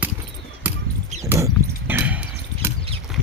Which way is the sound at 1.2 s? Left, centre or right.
Centre.